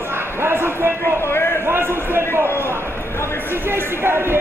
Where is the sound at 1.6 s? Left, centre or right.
Right.